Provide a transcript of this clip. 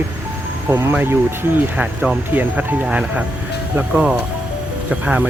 ผมมาอยู่ที่หาดจอมเทียนพัทยานะครับ แล้วก็ จะพามา